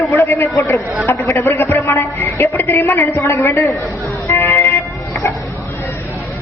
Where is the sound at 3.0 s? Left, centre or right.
Left.